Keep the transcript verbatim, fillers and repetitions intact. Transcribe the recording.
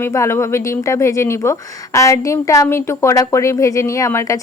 আমি ভালোভাবে ডিমটা ভেজে নিব। আর ডিমটা আমি একটু কড়া করে ভেজে নিয়ে আমার কাছে।